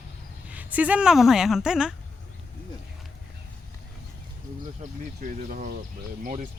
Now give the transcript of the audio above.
Season না মনে হয় এখন, তাই না? ওগুলো সব লিচু, এই যে দেখো মরিচ।